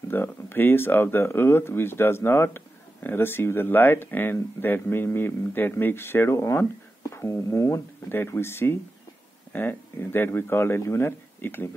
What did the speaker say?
The face of the earth which does not receive the light and that makes shadow on moon that we see, that we call a lunar eclipse.